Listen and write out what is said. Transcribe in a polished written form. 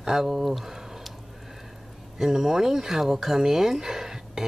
In the morning, I will come in.